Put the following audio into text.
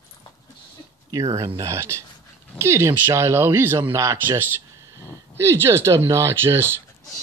You're a nut. Get him, Shiloh. He's obnoxious. He's just obnoxious.